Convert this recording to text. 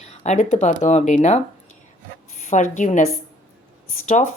அடுத்து பார்த்தோம் அப்படின்னா ஃபர்கிவ்னஸ். ஸ்டாப்.